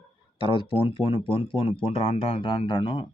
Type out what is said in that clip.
తర్వాత పోను పోను పోను పోను పోను రాను రాను రాను రాను.